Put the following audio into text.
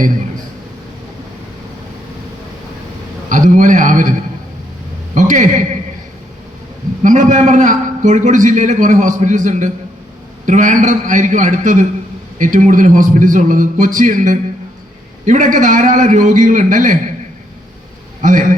എന്ന് പറയും. അതുപോലെ ആവരുത്. ഓക്കെ, നമ്മളിപ്പോ ഞാൻ പറഞ്ഞ കോഴിക്കോട് ജില്ലയിലെ കുറെ ഹോസ്പിറ്റൽസ് ഉണ്ട്. ട്രിവാൻഡ്രം ആയിരിക്കും അടുത്തത് ഏറ്റവും കൂടുതൽ ഹോസ്പിറ്റൽസ് ഉള്ളത്. കൊച്ചിയുണ്ട്. ഇവിടെയൊക്കെ ധാരാളം രോഗികളുണ്ട് അല്ലേ? അതെ.